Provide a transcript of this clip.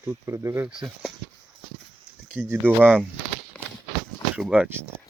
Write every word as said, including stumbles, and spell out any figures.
Тут придивився. Такий дідуган, якщо бачите.